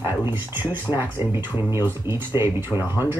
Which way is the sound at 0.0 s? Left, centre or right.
Right.